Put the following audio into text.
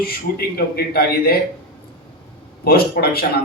Shooting complete ಆಗಿದೆ, post production.